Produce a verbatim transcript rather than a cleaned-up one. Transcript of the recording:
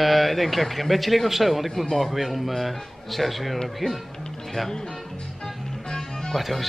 Uh, ik denk lekker in bedje liggen of zo, want ik moet morgen weer om uh, zes uur beginnen. Ja. Kwart over.